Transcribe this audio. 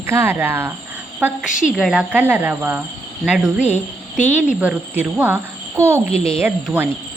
ಕಾರ, ಪಕ್ಷಿಗಳ ಕಲರವ ನಡುವೆ ತೇಲಿ ಬರುತ್ತಿರುವ ಕೋಗಿಲೆಯ ಧ್ವನಿ.